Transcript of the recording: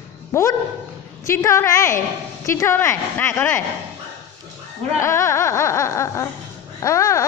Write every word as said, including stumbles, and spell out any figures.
Bút, chim thơm này, chim thơm này, này con này. Ờ ờ ờ ờ ờ ờ.